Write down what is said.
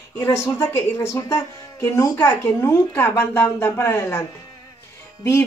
Y resulta que nunca dan para adelante.